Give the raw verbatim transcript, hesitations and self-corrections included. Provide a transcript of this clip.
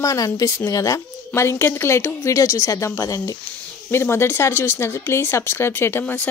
అని అనిపిస్తుంది కదా. మరి ఇంకెందుకు లేటు, వీడియో చూసేద్దాం పదండి. మీరు మొదటిసారి చూసినట్టు ప్లీజ్ సబ్స్క్రైబ్ చేయడం అసలు.